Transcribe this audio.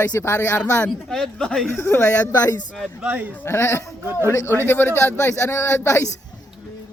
Si Pare Arman. Advice. May advice. Advice. Ano? Ulitin mo ulit yung advice. Ano yung advice?